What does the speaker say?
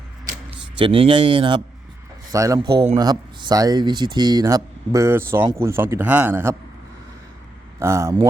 เส้นนี้ไงนะครับ สายลำโพงนะครับ สาย VCT นะครับ เบอร์2คูณ2.5 นะครับ ม้